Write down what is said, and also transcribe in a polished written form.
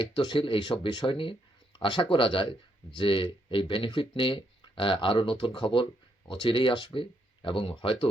দায়িত্বশীল এইসব বিষয় নিয়ে। আশা করা যায় যে এই বেনিফিট নিয়ে আরও নতুন খবর অচিরেই আসবে এবং হয়তো।